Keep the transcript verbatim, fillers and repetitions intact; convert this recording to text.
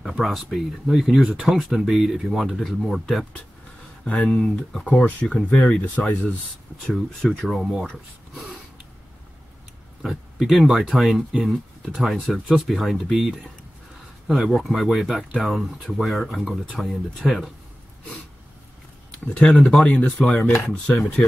A brass bead. Now you can use a tungsten bead if you want a little more depth, and of course you can vary the sizes to suit your own waters. I begin by tying in the tying silk just behind the bead, then I work my way back down to where I'm going to tie in the tail. The tail and the body in this fly are made from the same material.